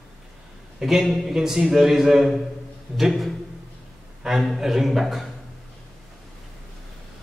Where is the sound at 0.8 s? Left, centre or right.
Centre.